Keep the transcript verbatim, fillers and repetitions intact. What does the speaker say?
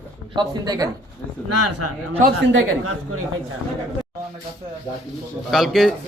সব ছিনতাইকারী? না স্যার, সব ছিনতাইকারী। কাজ করে খাই স্যার। কালকে।